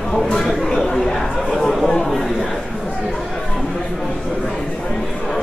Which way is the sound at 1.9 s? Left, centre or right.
Centre.